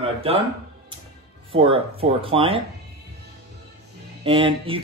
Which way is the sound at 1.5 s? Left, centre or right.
Centre.